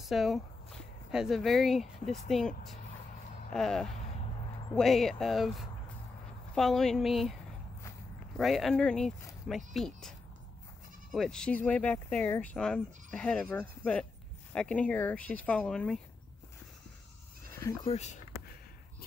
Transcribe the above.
Also has a very distinct way of following me right underneath my feet, which she's way back there, so I'm ahead of her, but I can hear her. She's following me. Of course,